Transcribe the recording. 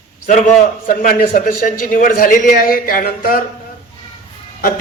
सर्व सन्मान्य सदस्यांची निवड झालेली आहे. त्यानंतर.